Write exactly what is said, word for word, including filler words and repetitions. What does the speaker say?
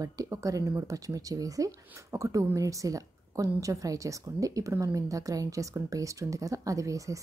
బట్టి ఒక రెండు మూడు పచ్చిమిర్చి వేసి ఒక టూ మినిట్స్ ఇలా కొంచెం ఫ్రై చేసుకోండి. ఇప్పుడు మనం ఇందాక గ్రైండ్ చేసుకున్న పేస్ట్ ఉంది కదా, అది వేసేసి.